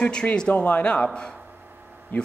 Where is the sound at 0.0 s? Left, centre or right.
Centre.